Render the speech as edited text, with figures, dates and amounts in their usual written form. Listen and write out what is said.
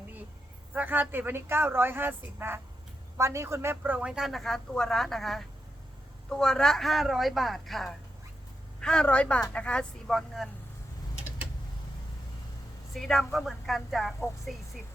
ดี ราคาติดวันนี้ 950 นะ วันนี้คุณแม่โปรให้ท่านนะคะ ตัวละนะคะ ตัวละ 500 บาทค่ะ 500 บาทนะคะ สีบอลเงิน สีดำก็เหมือนกันจากอก 40